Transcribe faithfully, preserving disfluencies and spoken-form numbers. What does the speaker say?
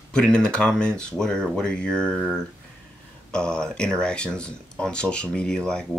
Put it in the comments. What are what are your uh, interactions on social media like?